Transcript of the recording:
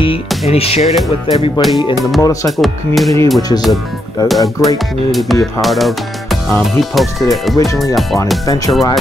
And he shared it with everybody in the motorcycle community, which is a great community to be a part of. He posted it originally up on Adventuriders.